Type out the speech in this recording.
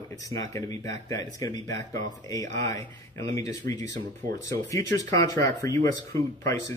It's not going to be backed that. It's going to be backed off AI. And let me just read you some reports. So a futures contract for U.S. crude prices.